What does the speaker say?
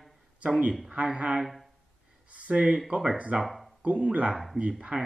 trong nhịp 22. C có vạch dọc cũng là nhịp 22.